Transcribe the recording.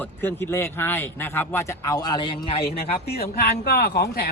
เครื่องคิดเลขให้นะครับ ว่าจะเอาอะไรยังไงนะครับ ที่สำคัญก็ของแถม